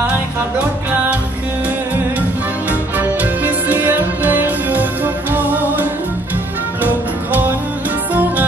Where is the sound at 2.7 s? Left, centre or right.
Right.